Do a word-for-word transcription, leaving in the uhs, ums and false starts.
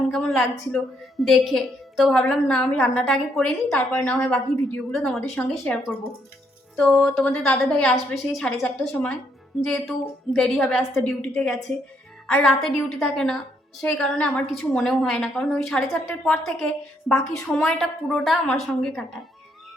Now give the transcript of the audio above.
কেমন লাগছিল দেখে। তো ভাবলাম না, আমি রান্নাটা আগে করে নিই, তারপরে না হয় বাকি ভিডিওগুলো তোমাদের সঙ্গে শেয়ার করব। তো তোমাদের দাদাভাই আসবে সেই সাড়ে চারটার সময়, যেহেতু দেরি হবে আসতে, ডিউটিতে গেছে, আর রাতে ডিউটি থাকে না, সেই কারণে আমার কিছু মনেও হয় না, কারণ ওই সাড়ে চারটের পর থেকে বাকি সময়টা পুরোটা আমার সঙ্গে কাটায়।